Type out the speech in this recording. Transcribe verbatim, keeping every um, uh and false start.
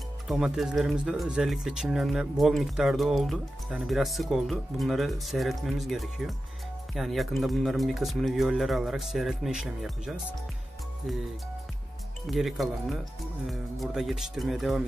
Domateslerimizde özellikle çimlenme bol miktarda oldu. Yani biraz sık oldu. Bunları seyretmemiz gerekiyor. Yani yakında bunların bir kısmını viyollere alarak seyretme işlemi yapacağız. Ee, geri kalanını e, burada yetiştirmeye devam